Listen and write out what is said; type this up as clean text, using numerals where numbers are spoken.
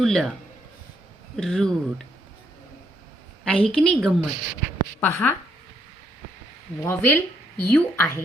Rude. आहे की नाही गंमत? पहा, व्हॉवेल यू आहे.